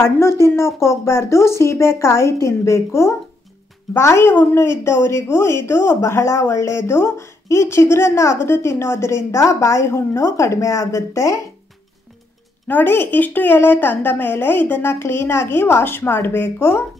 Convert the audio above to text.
ಹಣ್ಣು ತಿನ್ನೋಕೆ ಹೋಗಬಾರ್ದು, ಸೀಬೆಕಾಯಿ ತಿನ್ನಬೇಕು. ಬಾಯಿ ಹುಣ್ಣು ಇದ್ದವರಿಗೂ ಇದು ಬಹಳ ಒಳ್ಳೆಯದು. ಈ ಚಿಗುರನ್ನು ಅಗದು ತಿನ್ನೋದ್ರಿಂದ ಬಾಯಿ ಹುಣ್ಣು ಕಡಿಮೆ ಆಗುತ್ತೆ. ನೋಡಿ, ಇಷ್ಟು ಎಲೆ ತಂದ ಮೇಲೆ ಇದನ್ನು ಕ್ಲೀನಾಗಿ ವಾಶ್ ಮಾಡಬೇಕು.